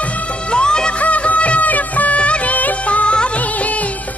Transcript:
মন সাগৰৰ পাৰে পাৰে।